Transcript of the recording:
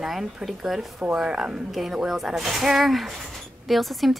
Pretty good for getting the oils out of the hair. They also seem to